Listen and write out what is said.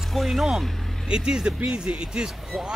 Going on? It is the busy, it is quiet.